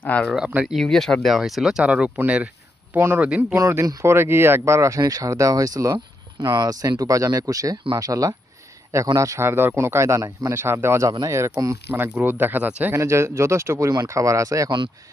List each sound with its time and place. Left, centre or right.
0.0 s speech: left
0.3 s speech: centre
0.8 s speech: centre
1.8 s speech: centre
2.9 s speech: right
3.2 s speech: centre
4.0 s speech: right
6.4 s speech: right
9.4 s speech: right
11.0 s speech: right
11.9 s speech: right
12.9 s speech: right